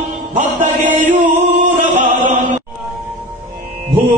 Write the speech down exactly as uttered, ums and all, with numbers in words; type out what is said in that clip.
భక్తకేయూరభారం.